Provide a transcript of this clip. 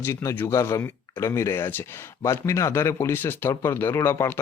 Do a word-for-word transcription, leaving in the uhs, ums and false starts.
જીતનો જુગાર રમી રમી રહ્યા છે. બાતમીના આધારે પોલીસે સ્થળ પર દરોડા પાડતા.